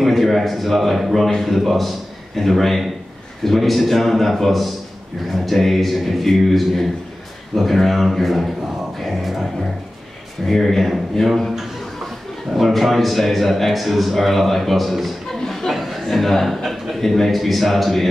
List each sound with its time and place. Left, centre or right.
0.0 s a man's voice: centre
8.9 s music: centre
10.4 s a man's voice: centre
15.4 s a sound: centre
15.7 s chuckle: centre
17.0 s a man's voice: centre